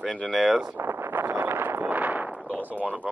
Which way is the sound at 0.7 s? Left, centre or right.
Right.